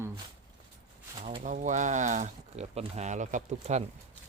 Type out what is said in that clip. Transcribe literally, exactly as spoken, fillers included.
เอาแล้วว่าเกิดปัญหาแล้วครับทุกท่าน